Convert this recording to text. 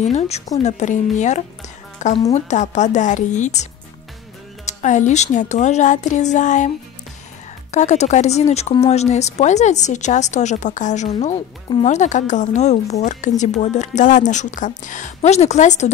Корзиночку, например, кому-то подарить. Лишнее тоже отрезаем. Как эту корзиночку можно использовать, сейчас тоже покажу. Ну, можно как головной убор, кандибобер. Да ладно, шутка. Можно класть туда.